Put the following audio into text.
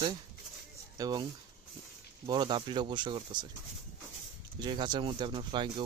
এবং বড় দাপড়িটাও পরিষ্কার করতেছে, যে খাঁচার মধ্যে আপনার ফ্লাইং।